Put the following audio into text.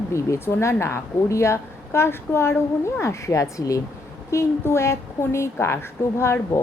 বিবেচনা না করিয়া কাষ্ঠ আরোহণে আসিয়াছিলেন, কিন্তু এক্ষণে কাষ্ঠভার।